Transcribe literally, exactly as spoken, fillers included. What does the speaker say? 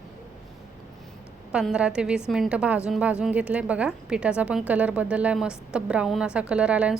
पंधरा ते वीस मिनटं भाजून भाजून घेतले. बघा, पिठाचा पण कलर बदलला आहे, मस्त ब्राऊन असा कलर आला आहे.